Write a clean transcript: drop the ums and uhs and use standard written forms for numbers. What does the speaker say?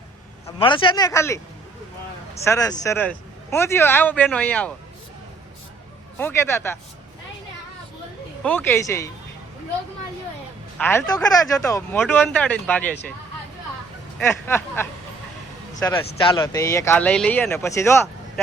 મળશે ને ખાલી? સરસ સરસ. હું થયું? આવો બેનો, અહીંયા આવો. શું કહેતા હતા? શું કહે છે ઈ? હાલ તો ખરા, જોતો મોઢું અંધાડીને ભાગે છે. સરસ, ચાલો તો એક આ લઈ લઈએ ને પછી જો.